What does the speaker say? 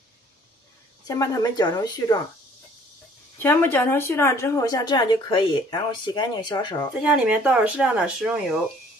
先把它们搅成絮状，全部搅成絮状之后，像这样就可以。然后洗干净小手，再向里面倒入适量的食用油。